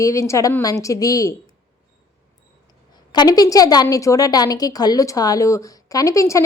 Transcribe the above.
జీవించడం మంచిది. కనిపించే దాన్ని చూడటానికి కళ్ళు చాలు. కనిపించని.